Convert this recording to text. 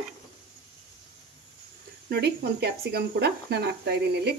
ನೋಡಿ, ಒಂದು ಕ್ಯಾಪ್ಸಿಕಮ್ ಕೂಡ ನಾನು ಹಾಕ್ತಾ ಇದ್ದೀನಿ ಇಲ್ಲಿ.